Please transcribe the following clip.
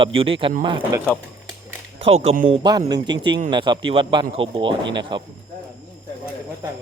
อยู่ด้วยกันมากนะครับ เท่ากับหมู่บ้านหนึ่งจริง ๆ นะครับ ที่วัดบ้านเขาบอนี่นะครับ มาตั้ง